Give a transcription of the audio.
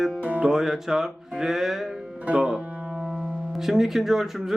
Do'ya çarp, re, do. Şimdi ikinci ölçümüzü.